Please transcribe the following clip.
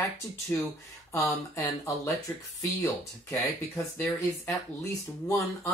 To an electric field, okay? Because there is at least one